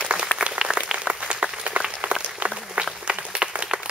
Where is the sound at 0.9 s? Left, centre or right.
Right.